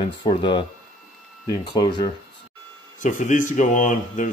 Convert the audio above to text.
For the enclosure. So for these to go on, there's